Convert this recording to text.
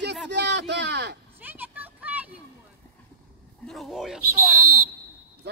Свято! Женя, толкай его! В другую сторону!